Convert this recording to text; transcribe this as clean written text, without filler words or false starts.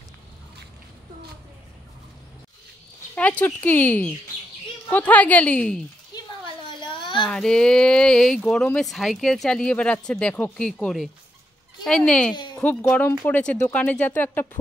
এই ছুটকি, কোথায় গেলি? আরে এই গরমে সাইকেল চালিয়ে বেড়াচ্ছে, দেখো কি করে। এই নে, খুব গরম পড়েছে, দোকানে যা তো একটা।